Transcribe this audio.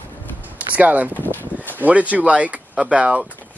Skylan, what did you like about